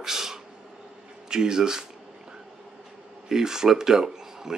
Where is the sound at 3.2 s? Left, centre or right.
Centre.